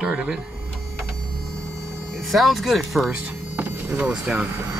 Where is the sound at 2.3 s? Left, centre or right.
Centre.